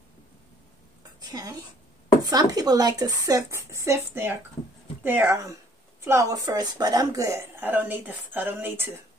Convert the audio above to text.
Okay. Some people like to sift their flour first, but I'm good. I don't need to.